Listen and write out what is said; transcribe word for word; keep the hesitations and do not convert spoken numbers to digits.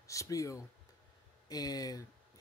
spiel, and